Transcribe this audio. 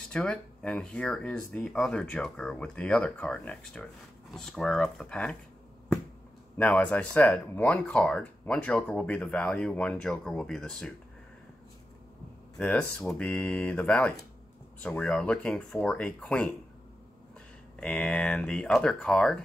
To it, and here is the other joker with the other card next to it. Square up the pack. Now, as I said, one card, one joker will be the value, one joker will be the suit. This will be the value. So we are looking for a queen. And the other card